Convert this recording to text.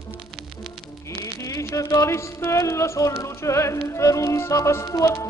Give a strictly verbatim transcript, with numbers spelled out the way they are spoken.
Chi dice che le stelle sono lucente non sa sto.